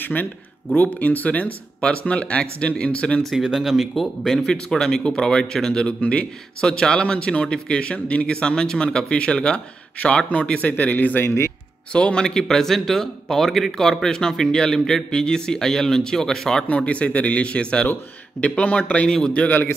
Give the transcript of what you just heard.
Group insurance, personal accident insurance, ఈ విధంగా మీకు బెనిఫిట్స్ కూడా మీకు ప్రొవైడ్ చేయడం జరుగుతుంది. సో చాలా మంచి నోటిఫికేషన్. దీనికి సంబంధించి మనకు అఫీషియల్గా షార్ట్ నోటీస్ అయితే రిలీజ్ అయింది. సో మనకి present Power Grid Corporation of India Limited PGCIL నుంచి ఒక షార్ట్ నోటీస్ అయితే రిలీజ్ చేశారు. డిప్లొమా ట్రైనీ ఉద్యోగాలకి.